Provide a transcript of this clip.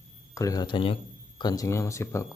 Kelihatannya kancingnya masih bagus.